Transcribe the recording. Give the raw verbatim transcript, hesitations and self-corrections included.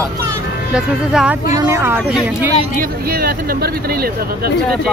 दस में से सात, इन्होंने आठ दिए। ये ये ये वैसे नंबर भी इतना ही लेता था, दस में से।